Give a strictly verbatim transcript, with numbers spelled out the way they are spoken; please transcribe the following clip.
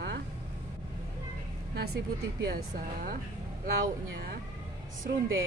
Nasi putih biasa, lauknya serundeng.